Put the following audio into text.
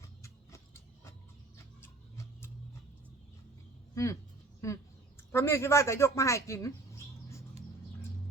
พอมีที่ว่าจะยกมาให้กิน